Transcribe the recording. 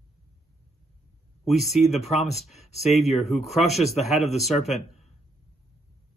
We see the promised Savior who crushes the head of the serpent.